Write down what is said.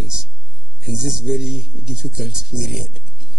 In this very difficult period.